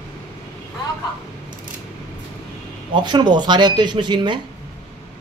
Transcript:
Option बहुत सारे होते हैं इस मशीन में।